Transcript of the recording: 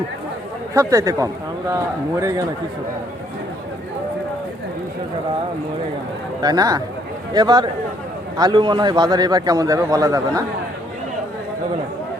সবচাইতে কম। আমরা মরে গেল কৃষকেরা, কৃষকেরা মরে গেল। তাই না? এবার আলু মনে হয় বাজারে এবার কেমন যাবে বলা যাবে না। হবে না।